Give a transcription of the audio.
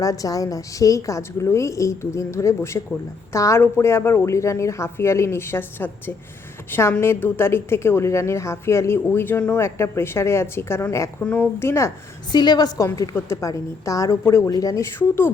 যায় না, সেই কাজগুলোই এই দুদিন ধরে বসে করলাম। তার উপরে আবার অলিরানির হাফ ইয়ারলি নিঃশ্বাস ছাড়ছে। সামনে 2 তারিখ থেকে অলিরানির হাফ ইয়ারলি, ওই জন্য একটা প্রেশারে আছি, কারণ এখনও অবধি না সিলেবাস কমপ্লিট করতে পারিনি। তার উপরে অলিরানি শুধু